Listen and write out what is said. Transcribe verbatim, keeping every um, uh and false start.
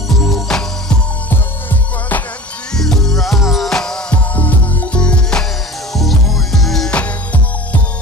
Nothing but that G-Ride. Yeah, oh yeah.